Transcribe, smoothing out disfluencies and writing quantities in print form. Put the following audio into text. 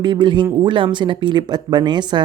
Bibilhing ulam sina Philip at Vanessa.